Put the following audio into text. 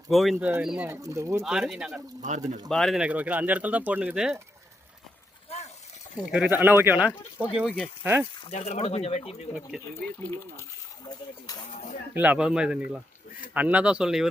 கோவிந்த என்னமோ இந்த ஊர் பேர் பாரதி நகர். பாரதி நகர். ஓகே, அந்த இடத்துல தான் போடணுங்குது. அண்ணா ஓகேவாண்ணா? Okay okay. ஆ okay. இல்லை, அப்புறமா இது பண்ணிக்கலாம். அண்ணா தான் சொல்லணும். இவர்.